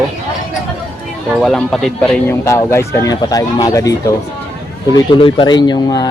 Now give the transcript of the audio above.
So walang patid pa rin yung tao guys. Kanina pa tayo umaga dito. Tuloy-tuloy pa rin yung